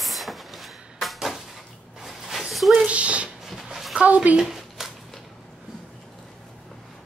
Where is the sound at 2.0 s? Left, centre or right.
Centre.